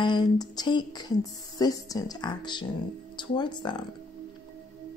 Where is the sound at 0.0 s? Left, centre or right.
Centre.